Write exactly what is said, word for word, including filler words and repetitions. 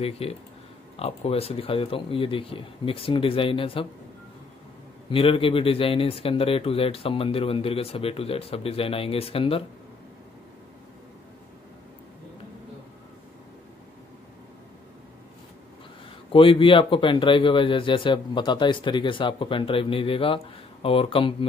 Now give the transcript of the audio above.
देखिए आपको वैसे दिखा देता हूँ, ये देखिए मिक्सिंग डिज़ाइन है सब, मिरर के भी डिज़ाइन है इसके अंदर, ए टू जेड सब मंदिर वंदिर के सब ए टू जेड सब डिज़ाइन आएंगे इसके अंदर। कोई भी आपको पेन ड्राइव जैसे बताता है इस तरीके से आपको पेन ड्राइव नहीं देगा। और कम।